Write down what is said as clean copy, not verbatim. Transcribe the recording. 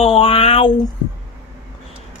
Wow.